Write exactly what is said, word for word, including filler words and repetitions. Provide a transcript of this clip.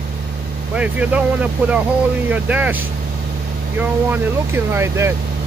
But if you don't want to put a hole in your dash, you don't want it looking like that.